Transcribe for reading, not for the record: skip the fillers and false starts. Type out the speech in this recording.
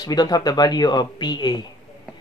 We don't have the value of PA.